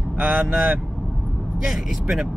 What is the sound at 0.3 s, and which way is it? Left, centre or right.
Speech, centre.